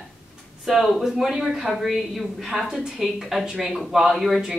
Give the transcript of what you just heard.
So with morning recovery, you have to take a drink while you are drinking.